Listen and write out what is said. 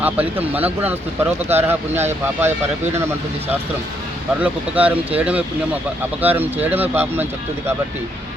ఆ ఫలితం మనకు కూడా వస్తుంది. పరోపకార పుణ్యాయ పాపాయ పరపీడనం అంటుంది శాస్త్రం. పరులకు ఉపకారం చేయడమే పుణ్యము, అపకారం చేయడమే పాపం అని చెప్తుంది. కాబట్టి.